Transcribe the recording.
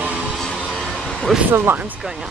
With the alarms going off.